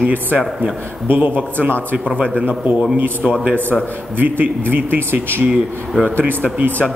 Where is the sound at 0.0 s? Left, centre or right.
Right.